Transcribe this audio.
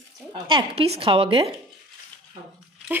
এক পিস খাওয়া গে।